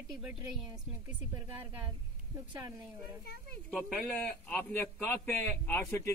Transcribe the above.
बढ़ रही है, उसमें किसी प्रकार का नुकसान नहीं हो रहा। तो पहले आपने कहाँ पे आरसेटी?